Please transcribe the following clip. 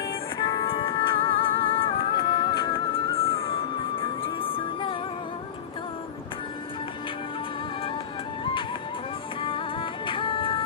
मधुर सुना दो।